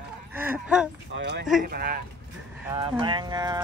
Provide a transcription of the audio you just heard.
Trời ơi, hai bà mang.